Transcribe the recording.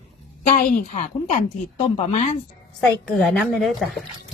ไก่นี่ค่ะ คุณกันที่ต้มประมาณใส่เกลือนำเด้อจ้ะ